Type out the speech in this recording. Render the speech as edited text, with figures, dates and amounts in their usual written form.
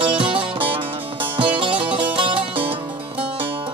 (no speech)